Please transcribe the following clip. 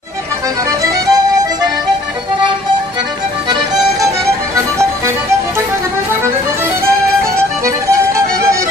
(no speech)